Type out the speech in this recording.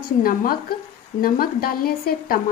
नमक। नमक डालने से टमाटर।